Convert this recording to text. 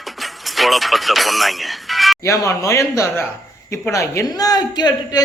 குழப்பத்தை பொண்ணாங்க. ஏமா நயன்தாரா, இப்ப நான் என்ன கேட்டுட்டேன்?